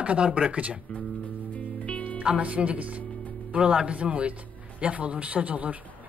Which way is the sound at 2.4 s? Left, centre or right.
Right.